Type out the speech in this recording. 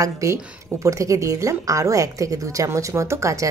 থাকবেই। উপর থেকে দিয়ে দিলাম আরও 1 থেকে 2 চামচ মতো কাঁচা।